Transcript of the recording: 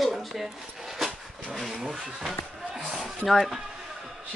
Not anymore, she said. No.